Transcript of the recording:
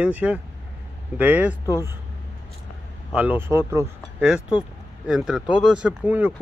De estos a los otros, estos, entre todo ese puño.